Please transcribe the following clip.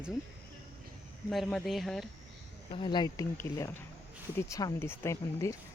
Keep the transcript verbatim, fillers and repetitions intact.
अजून. नर्मदे हर. लाइटिंग केल्यावर किती छान दिसतंय मंदिर.